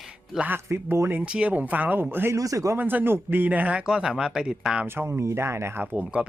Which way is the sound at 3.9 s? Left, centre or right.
Centre.